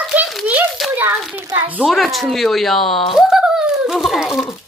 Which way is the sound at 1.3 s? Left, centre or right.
Right.